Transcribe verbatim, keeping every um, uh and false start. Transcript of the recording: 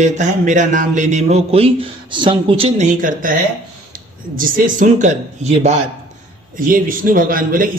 लेता है, मेरा नाम लेने में वो कोई संकुचन नहीं करता है। जिसे सुनकर ये बात, ये विष्णु भगवान बोले।